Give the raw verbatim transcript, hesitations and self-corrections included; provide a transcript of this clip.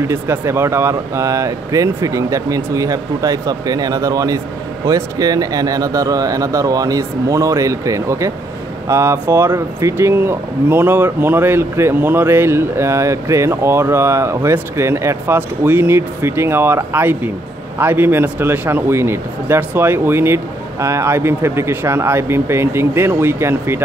Discuss about our uh, crane fitting. That means we have two types of crane. Another one is hoist crane and another uh, another one is monorail crane. Okay, uh, for fitting mono monorail monorail uh, crane or uh, hoist crane, at first we need fitting our I-beam. I-beam installation we need. That's why we need uh, I-beam fabrication, I-beam painting. Then we can fit.